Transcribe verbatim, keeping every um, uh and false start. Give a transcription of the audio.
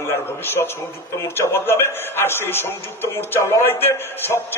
বাংলার ভবিষ্যৎ সংযুক্ত মোর্চা বদলাবে। আর সেই সংযুক্ত মোর্চা লড়াইতে সবচেয়ে।